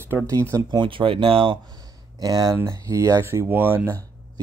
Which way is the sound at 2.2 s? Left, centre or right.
Right.